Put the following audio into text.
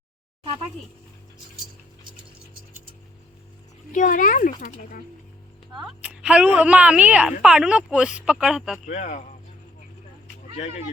केवढ्या आंबे साठले? हळू मामी, पाडू नकोस, पकड हातात.